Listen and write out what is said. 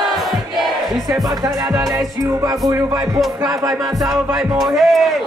Isso é Batalha da Leste, o bagulho vai pocar, vai matar ou vai morrer.